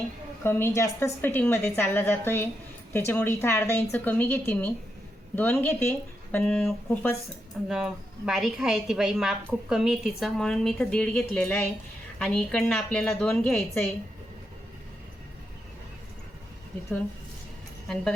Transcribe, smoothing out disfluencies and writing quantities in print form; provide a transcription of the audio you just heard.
कमी जास्तच फिटिंगमध्ये चालला जातो आहे, त्याच्यामुळे इथं अर्धा इंच कमी घेते मी, 2 घेते, पण खूपच बारीक आहे ती बाई, माप खूप कमी आहे तिचं, म्हणून मी इथं 1.5 घेतलेलं आहे. आणि इकडनं आपल्याला 2 घ्यायचं आहे इथून. आणि बघा.